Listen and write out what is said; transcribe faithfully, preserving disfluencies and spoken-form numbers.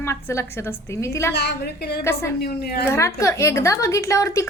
मागचं लक्षात असते. मी तिला आयब्रो केलेलं कसं बघून नेऊन घरात क- एकदा बघितल्यावर ती.